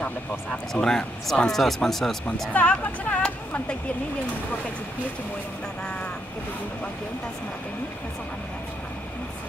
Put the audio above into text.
សម្រាប់ sponsor sponsor sponsor។ ចាអរគុណច្រើនបន្តិចទៀតនេះយើងនឹងធ្វើកិច្ចសម្ភាសជាមួយនឹងតារាកិត្តិយសរបស់យើងតែសម្រាប់ពេលនេះក៏សូមអនុញ្ញាតសម្រាប់។